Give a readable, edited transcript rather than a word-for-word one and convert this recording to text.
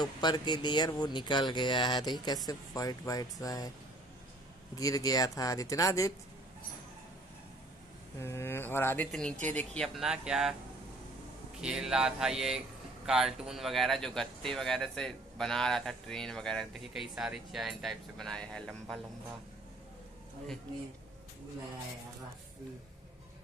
ऊपर की लेयर वो निकल गया है। देखिए कैसे वाइट वाइट सा है, गिर गया था आदित्य ना आदित्य। और आदित्य नीचे देखिए अपना क्या खेल रहा था, ये कार्टून वगैरह जो गत्ते वगैरह से बना रहा था, ट्रेन वगैरह। देखिए कई सारे चैन टाइप से बनाया है, लंबा लंबा। और इसमें वो लगाया रस्सी।